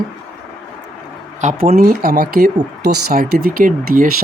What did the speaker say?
আপনি আমাকে উক্ত সার্টিফিকেট দিয়ে।